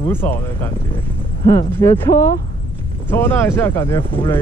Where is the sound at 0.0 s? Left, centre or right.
Centre.